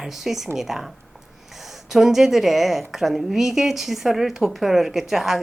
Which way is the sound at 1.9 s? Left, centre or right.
Centre.